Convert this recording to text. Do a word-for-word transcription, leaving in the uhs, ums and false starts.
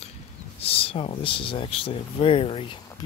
So this is actually a very